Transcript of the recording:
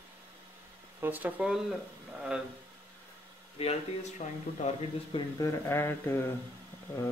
First of all, Creality is trying to target this printer at